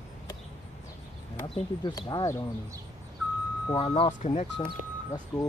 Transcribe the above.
And I think it just died on me. Or I lost connection. Let's go.